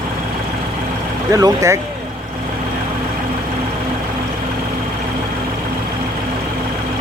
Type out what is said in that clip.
อย่าหลงแตก